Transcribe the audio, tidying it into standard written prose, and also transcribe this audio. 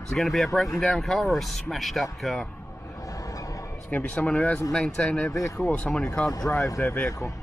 Is it going to be a broken down car or a smashed up car? It's going to be someone who hasn't maintained their vehicle or someone who can't drive their vehicle.